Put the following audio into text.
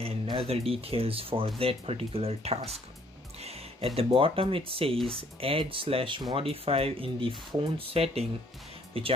and other details for that particular task. At the bottom it says add slash modify in the phone setting, which